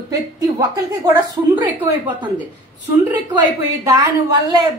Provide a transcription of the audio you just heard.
ప్రతి ఒక్కరికి కూడా సుండ్రు ఎక్కువైపోతుంది. సుండ్రు ఎక్కువైపోయి దానివల్లే.